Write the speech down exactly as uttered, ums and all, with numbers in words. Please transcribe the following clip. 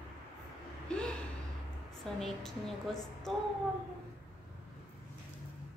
Sonequinha gostosa.